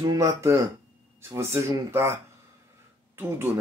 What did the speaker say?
No Natan, se você juntar tudo, né?